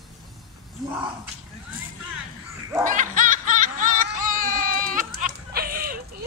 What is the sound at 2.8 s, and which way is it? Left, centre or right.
Music, right.